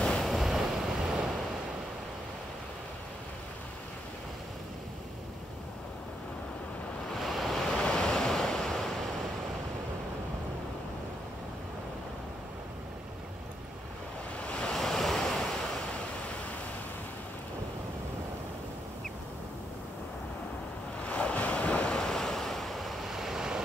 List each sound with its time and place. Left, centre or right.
0.2 s waves: centre
7.1 s waves: centre
14.5 s waves: centre
14.8 s waves: centre
21.0 s waves: left; by 23.6 s centre